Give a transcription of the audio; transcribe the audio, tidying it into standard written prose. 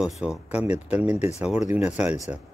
Cambia totalmente el sabor de una salsa.